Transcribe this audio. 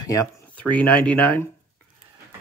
Yep, $3.99.